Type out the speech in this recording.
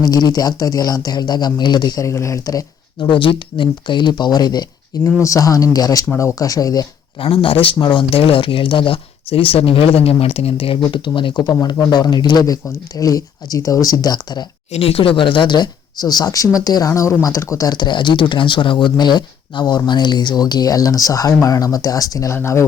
ನನಗೆ ಈ ರೀತಿ ಆಗ್ತಾ ಇದೆಯಲ್ಲ ಅಂತ ಹೇಳಿದಾಗ ಮೇಲಧಿಕಾರಿಗಳು ಹೇಳ್ತಾರೆ, ನೋಡು ಅಜಿತ್, ನಿನ್ನ ಕೈಲಿ ಪವರ್ ಇದೆ, ಇನ್ನೂ ಸಹ ನಿನಗೆ ಅರೆಸ್ಟ್ ಮಾಡೋ ಅವಕಾಶ ಇದೆ, ರಾಣನ್ನ ಅರೆಸ್ಟ್ ಮಾಡು ಅಂತ ಹೇಳಿ ಅವ್ರು ಹೇಳಿದಾಗ, ಸರಿ ಸರ್, ನೀವು ಹೇಳ್ದಂಗೆ ಮಾಡ್ತೀನಿ ಅಂತ ಹೇಳ್ಬಿಟ್ಟು ತುಂಬಾ ಕೋಪ ಮಾಡ್ಕೊಂಡು ಅವ್ರನ್ನ ಹಿಡಿಲೇಬೇಕು ಅಂತ ಹೇಳಿ ಅಜಿತ್ ಅವರು ಸಿದ್ಧ ಆಗ್ತಾರೆ. ಇನ್ನು ಈ ಕಡೆ ಬರೋದಾದ್ರೆ, ಸೊ ಸಾಕ್ಷಿ ಮತ್ತು ರಾಣ ಅವರು ಮಾತಾಡ್ಕೋತಾ ಇರ್ತಾರೆ, ಅಜಿತು ಟ್ರಾನ್ಸ್ಫರ್ ಆಗೋದ್ಮೇಲೆ ನಾವು ಅವ್ರ ಮನೇಲಿ ಹೋಗಿ ಎಲ್ಲನೂ ಸಹ ಹಾಳು ಮಾಡೋಣ ಮತ್ತು ಆಸ್ತಿನೆಲ್ಲ ನಾವೇ.